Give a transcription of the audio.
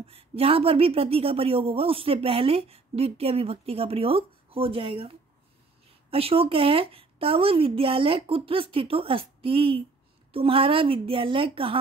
जहां पर भी प्रति का प्रयोग होगा उससे पहले द्वितीय विभक्ति का प्रयोग हो जाएगा। अशोक है तव विद्यालय कुत्र स्थितो अस्ति, तुम्हारा विद्यालय कहाँ।